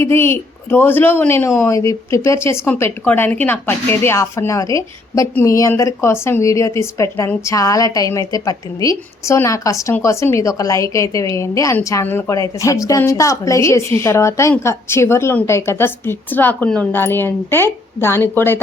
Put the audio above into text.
ఇది రోజులో నేను ఇది ప్రిపేర్ చేసుకొని పెట్టుకోవడానికి నాకు పట్టేది హాఫ్ అన్ అవరే. బట్ మీ అందరి కోసం వీడియో తీసి పెట్టడానికి చాలా టైం అయితే పట్టింది. సో నా కష్టం కోసం మీది ఒక లైక్ అయితే వేయండి అండ్ ఛానల్ కూడా అయితే హెడ్ అంతా అప్లై చేసిన తర్వాత ఇంకా చివర్లు ఉంటాయి కదా, స్ప్లిట్స్ రాకుండా ఉండాలి అంటే దానికి కూడా అయితే.